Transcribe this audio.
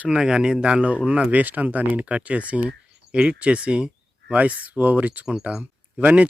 ఉన్నా కానీ దానిలో ఉన్న వేస్ట్ అంతా నేను కట్ చేసి ఎడిట్ చేసి వాయిస్ ఓవర్ ఇచ్చుకుంటా. ఇవన్నీ.